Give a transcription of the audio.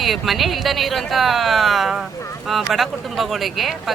ಮನೆ ಇಲ್ದೇ ಇರುವಂಥ ಬಡ ಕುಟುಂಬಗಳಿಗೆ.